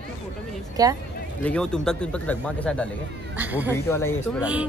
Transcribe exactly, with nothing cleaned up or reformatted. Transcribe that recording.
क्या? लेकिन वो तुम तक तुम तक नगमा के साथ डालेंगे, वो बीट वाला ये इस पे डालेंगे।